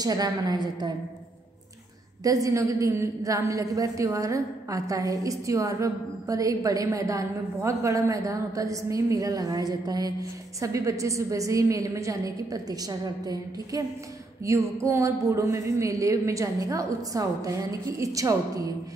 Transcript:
दशहरा मनाया जाता है। 10 दिनों के दिन रामलीला के बाद त्यौहार आता है। इस त्यौहार पर एक बड़े मैदान में, बहुत बड़ा मैदान होता है जिसमें ही मेला लगाया जाता है। सभी बच्चे सुबह से ही मेले में जाने की प्रतीक्षा करते हैं, ठीक है। युवकों और बूढ़ों में भी मेले में जाने का उत्साह होता है, यानी कि इच्छा होती है।